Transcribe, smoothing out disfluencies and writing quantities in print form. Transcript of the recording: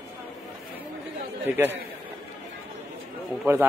ठीक है। ऊपर।